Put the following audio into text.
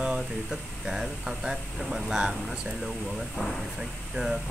thì tất cả các thao tác các bạn làm nó sẽ lưu vào cái phần Effector.